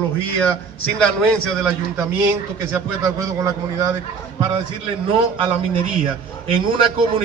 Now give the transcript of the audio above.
Sin la anuencia del ayuntamiento que se ha puesto de acuerdo con las comunidades para decirle no a la minería en una comunidad.